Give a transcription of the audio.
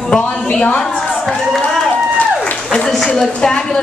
Bon Vivant. Isn't she look fabulous?